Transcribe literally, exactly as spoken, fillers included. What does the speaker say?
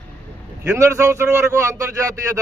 కిందటి సంవత్సరం వరకు అంతర్జాతీయ.